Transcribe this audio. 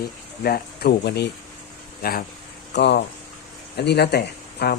และถูกกว่านี้ นะครับ ก็ อันนี้แล้วแต่ความ